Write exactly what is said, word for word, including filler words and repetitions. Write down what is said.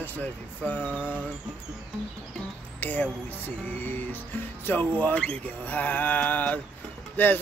Just having fun. Can we see? So what do you have? There's